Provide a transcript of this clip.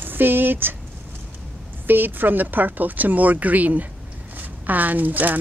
Fade from the purple to more green, and